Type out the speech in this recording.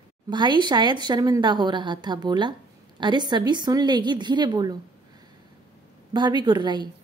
भाई शायद शर्मिंदा हो रहा था, बोला, अरे सभी सुन लेगी, धीरे बोलो। भाभी गुर्राई।